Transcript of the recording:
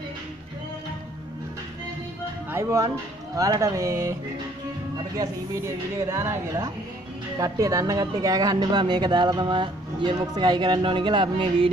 ආයිබෝවන්, ඔයාලට මේ අපි කියා CVT video එක දානවා කියලා. කට්ටිය දන්න කට්ටිය කෑ ගහන්න එපා, මේක දාලා තමයි ගියර් බොක්ස් එක හයි කරන්න ඕනේ කියලා. අපි මේ වීඩියෝ.